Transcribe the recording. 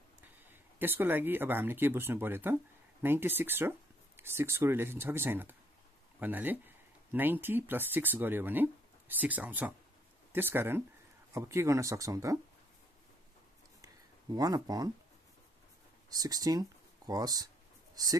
यसको लागि अब हामीले के बुझ्नु पर्यो त, 96 र 6 को रिलेसन छ कि छैन त भन्नाले 90 प्लस 6 गर्यो भने 6 आउँछ। त्यसकारण अब के गर्न सक्छौँ त, 1 upon 16 cos 6।